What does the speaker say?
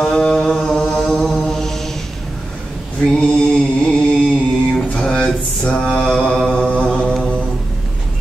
Vibhatsa.